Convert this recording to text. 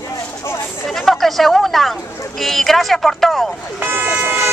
Queremos que se unan y gracias por todo.